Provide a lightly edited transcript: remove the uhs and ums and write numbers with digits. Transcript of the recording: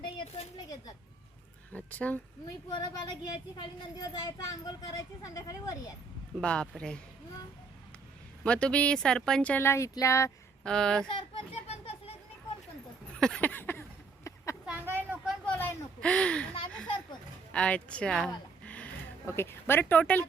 येतो आणि लगेच जातो. मी पोरं बाला घ्यायची, खाली नंदीवर जायचं, आंघोळ करायची, संध्याकाळी वर यायचं. बापरे. मग. मग तुम्ही सरपंचाला इथल्या सरपंच पण तसलेच नाही, कोण पण तसले. सांगाय नको आणि बोलाय नको, पण आम्ही सरपंच. अच्छा, ओके. बरं, टोटल.